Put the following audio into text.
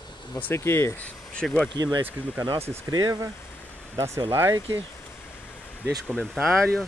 Você que chegou aqui e não é inscrito no canal, se inscreva, dá seu like, deixe comentário.